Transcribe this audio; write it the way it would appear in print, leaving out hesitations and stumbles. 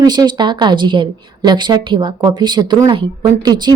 विशेषतः काळजी घ्यावी. लक्षात ठेवा, कॉफी शत्रू नाही, पण तिची